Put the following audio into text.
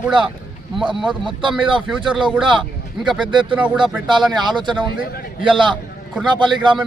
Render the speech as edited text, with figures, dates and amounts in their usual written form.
కూడా మొత్తం మీద ఫ్యూచర్లో కూడా ఇంకా పెద్ద ఎత్తున కూడా పెట్టాలని ఆలోచన ఉంది. ఇవాళ కుర్నాపల్లి గ్రామం.